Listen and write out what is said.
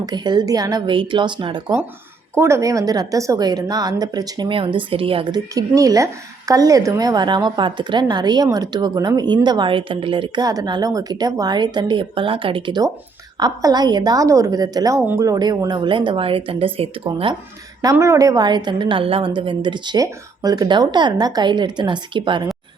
நமக்கு ஹெல்த்தியான weight loss நடக்கும். கூடவே வந்து ரத்த சோகை இருந்தால் அந்த பிரச்சனையுமே வந்து சரியாகுது. கிட்னியில் கல் எதுவுமே வராமல் பார்த்துக்கிற நிறைய மருத்துவ குணம் இந்த வாழைத்தண்டில் இருக்குது. அதனால் உங்ககிட்ட வாழைத்தண்டு எப்போல்லாம் கிடைக்குதோ அப்போல்லாம் ஏதாவது ஒரு விதத்தில் உங்களுடைய உணவில் இந்த வாழைத்தண்டை சேர்த்துக்கோங்க. நம்மளுடைய வாழைத்தண்டு நல்லா வந்து வெந்துருச்சு. உங்களுக்கு டவுட்டாக இருந்தால் கையில் எடுத்து நசுக்கி பாருங்கள்.